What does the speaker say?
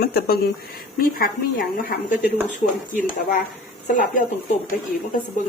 มันจะเบิ่งมีผักมีหยังเนาะค่ะมันก็จะดูชวนกินแต่ว่าสำหรับที่เอาตรงๆไปอีกมันก็จะเบิ่ง